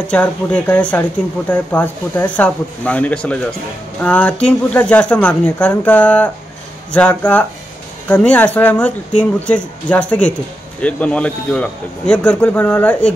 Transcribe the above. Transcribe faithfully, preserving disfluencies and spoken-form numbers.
चार फूट एक आहे, साडेतीन फूट आहे, पाच फूट आहे, सहा फूट. मागणी कशाला जास्त आहे? अं, तीन फूटला जास्त मागणी आहे, कारण का जागा कमी असल्यामुळे तीन फूटचे जास्त घेते. एक बनवायला किती वेळ लागतो? एक घरकुल बनवायला एक.